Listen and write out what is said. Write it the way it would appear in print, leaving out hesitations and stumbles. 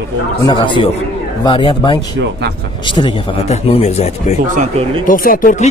Bunaqasi yo'q. Variant bank Yo'q, naqd. Ishtiraga faqat nomeringizni aytib qo'ying. 94lik. 94lik.